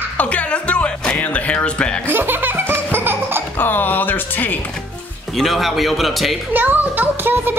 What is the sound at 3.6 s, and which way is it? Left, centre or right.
Speech, left.